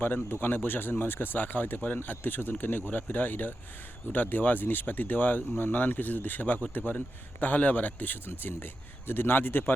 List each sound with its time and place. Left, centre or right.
0.0 s a man's voice: left